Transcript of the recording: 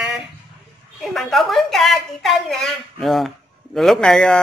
Thì mình có mướn cho chị Tư nè. Rồi lúc này.